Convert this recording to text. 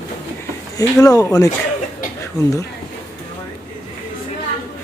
এইগুলো অনেক সুন্দর।